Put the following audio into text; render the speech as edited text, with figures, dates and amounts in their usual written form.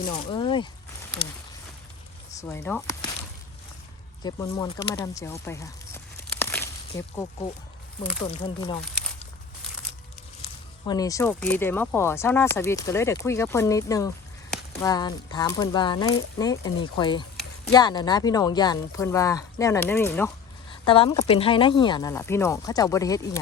พี่น้องเอ้ย สวยเนาะ เก็บมวนๆ ก็มาดามแจ๋วไปค่ะ เก็บโกโก้เบื้องต้นเพิ่นพี่น้อง วันนี้โชคดีได้มาพ้อชาวนาสวิสก็เลยได้คุยกับเพิ่นนิดนึง ว่าถามเพิ่นว่าในอันนี้ข่อยย้านน่ะนะพี่น้อง ย้านเพิ่นว่าแนวนั้นแนวนี้เนาะ แต่ว่ามันก็เป็นไฮ่นาเหียนั่นล่ะพี่น้อง เขาเจ้าบ่ได้เฮ็ดอีหยัง